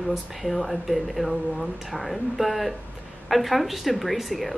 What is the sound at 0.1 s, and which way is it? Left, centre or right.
A woman's voice, centre.